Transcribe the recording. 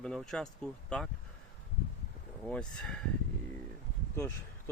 На участку, так. Ось. І, тож, хто